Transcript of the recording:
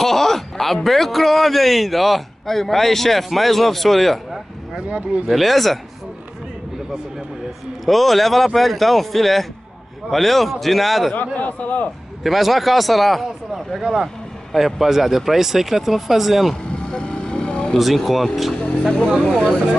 Ó, Abercrombie ainda, ó. Aí, chefe, mais uma pro senhor aí, ó. Mais uma blusa. Beleza? Vou levar pra minha mulher. Ô, leva lá pra ela então, filé. Valeu? De nada. Tem mais uma calça lá. Pega lá. Aí, rapaziada, é pra isso aí que nós estamos fazendo os encontros.